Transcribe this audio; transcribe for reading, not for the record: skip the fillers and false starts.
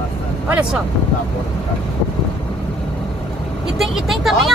Olha só. E tem também.